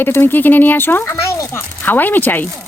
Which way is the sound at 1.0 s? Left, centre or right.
Left.